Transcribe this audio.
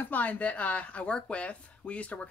Of mine that I work with, we used to work